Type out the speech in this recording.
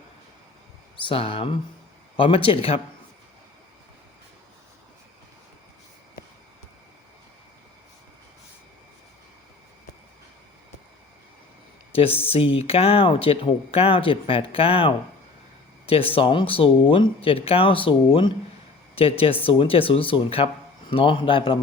3 ร้อยมา7ครับ 749 769 789 720 790 770 700ครับเนาะได้ประมาณ